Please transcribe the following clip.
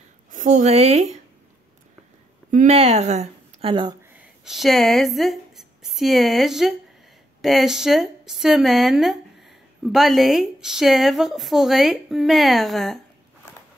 Forêt, mer. Alors, chaise, siège, pêche, semaine, balai, chèvre, forêt, mer.